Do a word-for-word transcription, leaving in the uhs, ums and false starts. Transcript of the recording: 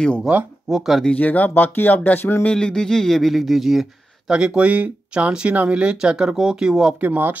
होगा वो कर दीजिएगा। बाकी आप डेसिमल में लिख दीजिए, ये भी लिख दीजिए, ताकि कोई चांस ही ना मिले चेकर को कि वो आपके मार्क्स।